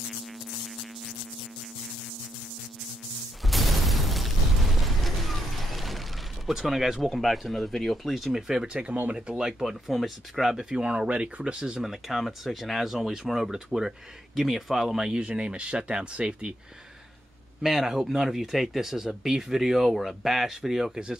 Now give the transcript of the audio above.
What's going on, guys? Welcome back to another video. Please do me a favor, take a moment, hit the like button for me, subscribe if you aren't already. Criticism in the comments section. As always, run over to Twitter, give me a follow. My username is Shutdown Safety. Man, I hope none of you take this as a beef video or a bash video, because it's